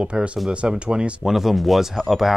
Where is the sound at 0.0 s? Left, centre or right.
Centre.